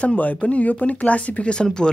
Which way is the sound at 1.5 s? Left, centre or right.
Left.